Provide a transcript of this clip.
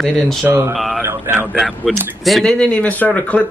They didn't show. Now that would. They didn't even show the clip.